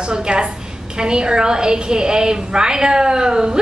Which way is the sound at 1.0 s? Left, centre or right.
Right.